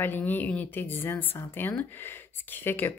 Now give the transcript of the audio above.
Aligner unité, dizaine, centaine, ce qui fait que